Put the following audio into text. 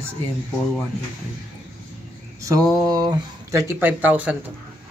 SM4185. So, 35,000 to.